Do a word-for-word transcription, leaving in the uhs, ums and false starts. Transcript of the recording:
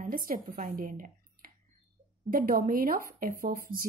അതിന്റെ step find ചെയ്യേണ്ടത്. The domain of f of g.